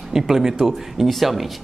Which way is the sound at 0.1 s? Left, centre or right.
Centre.